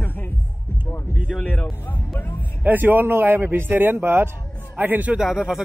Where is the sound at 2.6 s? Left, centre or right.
Right.